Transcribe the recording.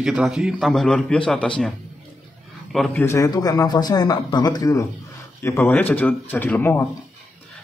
Dikit lagi tambah luar biasa atasnya. Luar biasanya itu kayak nafasnya enak banget gitu loh. Ya bawahnya jadi lemot.